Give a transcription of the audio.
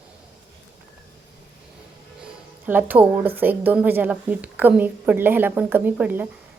ह्याला थोडंसं एक दोन भज्याला पीठ कमी पडलं, ह्याला पण कमी पडलं.